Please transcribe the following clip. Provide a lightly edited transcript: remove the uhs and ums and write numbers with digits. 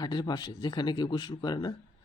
ঘাটের পাশে, যেখানে কেউ গোসল করে না।